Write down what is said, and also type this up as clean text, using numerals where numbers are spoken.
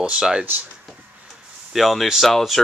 Both sides. The all-new SolidSurf